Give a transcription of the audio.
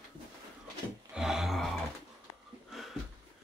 Wow.